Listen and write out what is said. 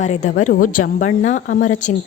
ಬರೆದವರು ಜಂಬಣ್ಣ ಅಮರಚಿಂತ.